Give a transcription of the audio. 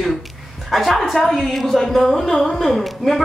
I tried to tell you, you was like, no, no, no. Remember?